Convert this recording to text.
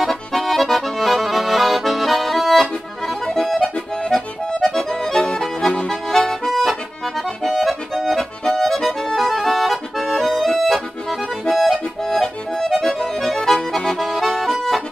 (no speech)